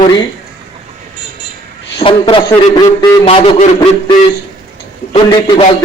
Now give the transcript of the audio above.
করি সন্ত্রাসের বিরুদ্ধে, মাদকের বিরুদ্ধে, দুর্নীতিবাজ।